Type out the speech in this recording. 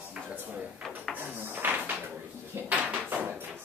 That's why. You can't.